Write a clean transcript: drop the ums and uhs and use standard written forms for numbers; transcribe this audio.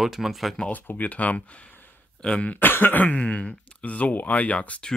Sollte man vielleicht mal ausprobiert haben. So, Ajax,